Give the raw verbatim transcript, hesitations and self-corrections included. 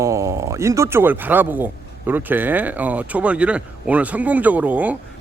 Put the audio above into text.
어, 인도 쪽을 바라보고 이렇게 어, 초벌기를 오늘 성공적으로.